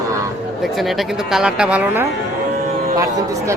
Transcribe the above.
দেখছেন, এটা কিন্তু কালারটা ভালো না, পার্সেন্টেজটা।